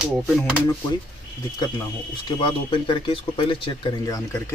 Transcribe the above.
तो ओपन होने में कोई दिक्कत ना हो। उसके बाद ओपन करके इसको पहले चेक करेंगे ऑन करके।